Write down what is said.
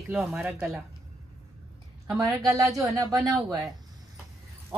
देख लो हमारा गला जो है ना बना हुआ है।